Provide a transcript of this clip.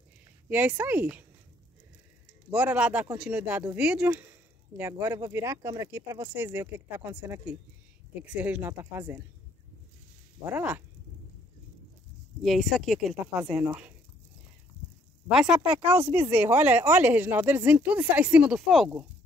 E é isso aí. Bora lá dar continuidade ao vídeo. E agora eu vou virar a câmera aqui pra vocês verem o que que tá acontecendo aqui. O que que esse Reginaldo tá fazendo. Bora lá. E é isso aqui que ele tá fazendo, ó. Vai sapecar os bezerros. Olha, olha, Reginaldo, eles vêm tudo em cima do fogo.